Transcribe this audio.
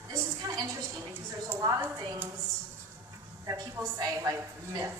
This is kind of interesting because there's a lot of things that people say, like myth.